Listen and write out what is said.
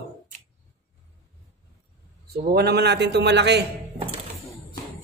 Subukan naman natin itong malaki.